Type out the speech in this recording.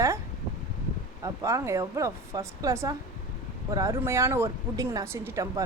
பாருங்கள், எவ்வளோ ஃபஸ்ட் கிளாஸாக ஒரு அருமையான ஒரு புட்டிங் நான் செஞ்சுட்டேன் பாருங்கள்.